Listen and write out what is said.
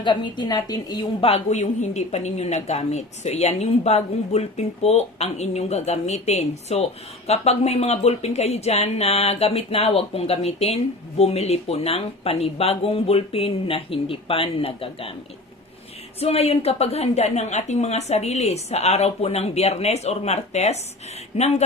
Gamitin natin yung bago, yung hindi pa ninyo nagamit. So, yan, yung bagong ballpen po ang inyong gagamitin. So, kapag may mga ballpen kayo dyan na gamit na, huwag pong gamitin. Bumili po ng panibagong ballpen na hindi pa nagagamit. So, ngayon, kapag handa ng ating mga sarili sa araw po ng Biyernes or Martes ng